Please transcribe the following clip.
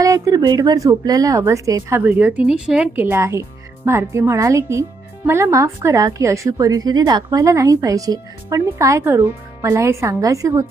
रुग्णालयातील बेडवर झोपलेल्या अवस्थेत हा व्हिडिओ तिने शेअर केला आहे. भारती म्हणाले की, मला माफ करा की अशी परिस्थिती दाखवायला नाही पाहिजे, पण मी काय करू, मला हे सांगायचे होते.